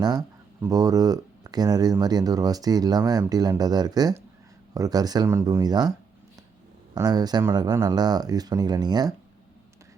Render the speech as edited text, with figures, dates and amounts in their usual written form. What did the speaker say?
Bore, கிணறு இது மாதிரி எந்த ஒரு வசதியும் இல்லாமல் எம்டி லேண்டாக தான் இருக்குது. ஒரு கரிசல் மண் பூமி தான். ஆனால் விவசாயம் பண்ணுறதுக்குலாம் நல்லா யூஸ் பண்ணிக்கலாம் நீங்கள்.